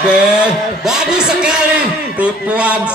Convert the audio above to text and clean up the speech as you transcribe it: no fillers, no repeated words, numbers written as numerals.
Oke, bagus sekali tipuan.